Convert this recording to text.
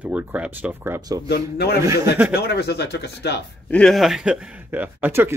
The word crap, stuff, crap. So no one ever says I took a stuff. Yeah. I took.